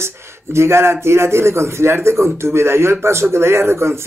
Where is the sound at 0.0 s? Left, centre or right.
Right.